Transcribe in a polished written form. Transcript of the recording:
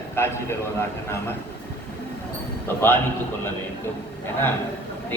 காட்சி தருவதாக நாம பாவித்துக் கொள்ள வேண்டும். ஏன்னா.